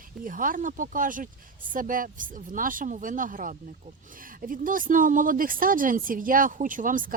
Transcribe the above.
І гарно покажуть себе в нашому винограднику. Відносно молодих саджанців я хочу вам сказати.